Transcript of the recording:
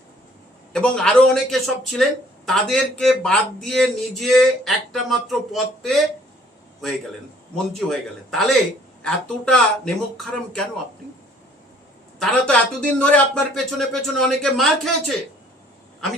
এবং আরো অনেকে সব ছিলেন, তাদেরকে বাদ দিয়ে নিজে একটা মাত্র পদ পেয়ে হয়ে গেলেন, মন্ত্রী হয়ে গেলেন। তাহলে এতটা নেমক খারাম কেন আপনি? তারা তো এতদিন ধরে আপনার পেছনে পেছনে অনেকে মার খেয়েছে। আমি